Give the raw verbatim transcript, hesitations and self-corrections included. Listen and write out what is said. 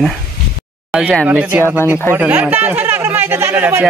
अहिले चाहिँ हामीले चिया पानी खाइसक्यौँ। चिया।